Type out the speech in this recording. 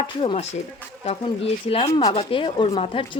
18 মাসের, তখন গিয়েছিলাম বাবাকে ওর মাথার চুল।